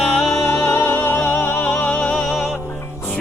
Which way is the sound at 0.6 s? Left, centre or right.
Left.